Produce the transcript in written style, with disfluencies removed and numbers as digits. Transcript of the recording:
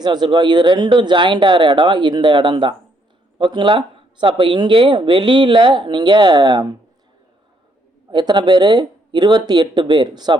வச்சுருக்கோம். இது ரெண்டும் ஜாயிண்ட் ஆகிற இடம் இந்த இடம் தான். ஓகேங்களா? ஸோ அப்போ இங்கே வெளியில் நீங்கள் எத்தனை பேர்? 28 பேர். ஸோ.